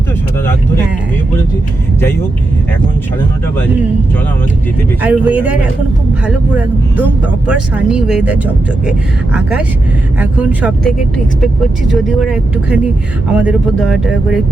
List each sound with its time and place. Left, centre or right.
5.0 s speech: centre